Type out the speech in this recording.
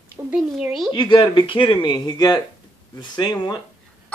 Buneary. You gotta be kidding me. He got the same one.